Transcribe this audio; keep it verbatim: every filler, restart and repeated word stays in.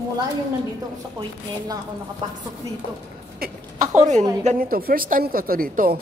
Mula yung nandito ako sa Kuwait, ngayon lang ako nakapasok dito. Eh, ako rin, ganito. First time ko to dito.